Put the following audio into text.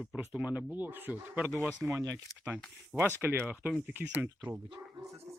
Щоб просто в мене було. Все, тепер до вас немає ніяких питань. Ваш колега, хто він такий, що він тут робить?